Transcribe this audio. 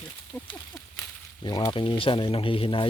Yung aking isa na nanghihinayang.